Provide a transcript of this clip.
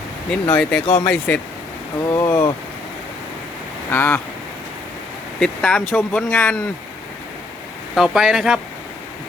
นิดหน่อยแต่ก็ไม่เสร็จ โอ้ ติดตามชมผลงาน ต่อไปนะครับ